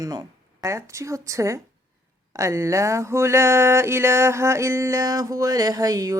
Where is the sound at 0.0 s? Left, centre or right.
Right.